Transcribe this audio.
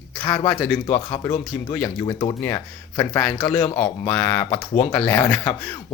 คาดว่าจะดึงตัวเขาไปร่วมทีมด้วยอย่างยูเวนตุสเนี่ยแฟนๆก็เริ่มออกมาประท้วงกันแล้วนะครับ